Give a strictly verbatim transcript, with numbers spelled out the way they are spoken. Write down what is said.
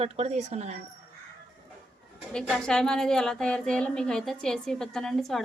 కూడా తీసుకున్నానండి. ఈ కషాయం అనేది ఎలా తయారు చేయాలో మీకు అయితే చేసి చూపిస్తానండి, చూడండి.